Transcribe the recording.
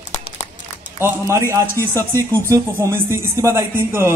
और हमारी आज की सबसे खूबसूरत परफॉर्मेंस थी। इसके बाद I think.